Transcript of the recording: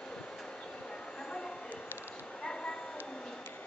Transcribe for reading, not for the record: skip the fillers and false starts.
まもなく3番線に。